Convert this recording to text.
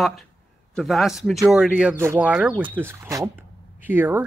The vast majority of the water with this pump here.